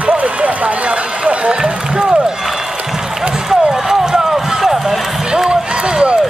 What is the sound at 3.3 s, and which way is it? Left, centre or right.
Run, right.